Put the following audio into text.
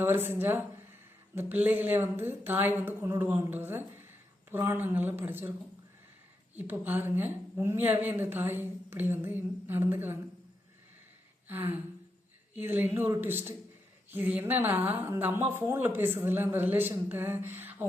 தவறு செஞ்சால் அந்த பிள்ளைகளே வந்து தாய் வந்து கொன்னுடுவான்றதை புராணங்களில் படிச்சிருக்கோம். இப்போ பாருங்கள், உண்மையாகவே இந்த தாய் இப்படி வந்து நடந்துக்கிறாங்க. இதில் இன்னொரு ட்விஸ்ட்டு இது என்னென்னா, அந்த அம்மா ஃபோனில் பேசுறதில்ல அந்த ரிலேஷன்கிட்ட.